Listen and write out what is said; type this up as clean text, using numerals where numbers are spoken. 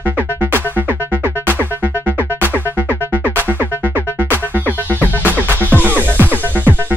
(no speech)